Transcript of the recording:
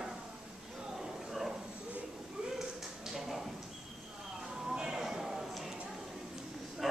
Good girl. Come on.